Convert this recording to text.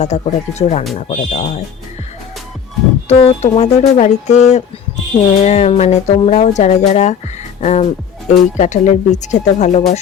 আলাদা করে কিছু রান্না করে দেওয়া হয়। তো তোমাদেরও বাড়িতে মানে তোমরাও যারা যারা এই কাঁঠালের বীজ খেতে ভালোবাসো।